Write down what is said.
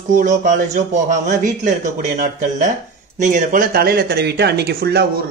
ஸ்கூலோ காலேஜோ போகாமல் வீட்டில் இருக்கக்கூடிய நாட்களில் நீங்கள் இதை போல் தலையில் தடவிட்டு அன்றைக்கி ஃபுல்லாக ஊறலாம்.